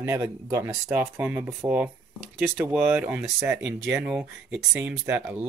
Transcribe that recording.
Never gotten a staff promo before. Just a word on the set in general, it seems that a